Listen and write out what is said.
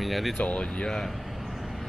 面有啲座椅啦。